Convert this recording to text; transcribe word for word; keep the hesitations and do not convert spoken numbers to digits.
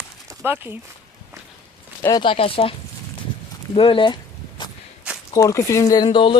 Bakayım. Evet arkadaşlar. Böyle korku filmlerinde olur.